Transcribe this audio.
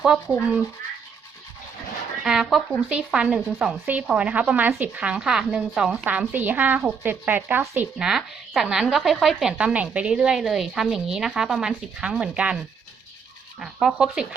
ควบคุมซี่ฟัน 1-2 ซี่พอนะคะ ประมาณ 10 ครั้งค่ะ 1 2 3 4 5 6 7 8 9 10 นะ จากนั้นก็ค่อยๆ เปลี่ยนตำแหน่งไปเรื่อยๆเลยทำอย่างนี้นะคะ ประมาณ 10 ครั้งเหมือนกัน พอครบ 10